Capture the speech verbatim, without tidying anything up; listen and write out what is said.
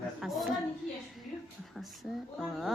Kafası. Kafası. Oo.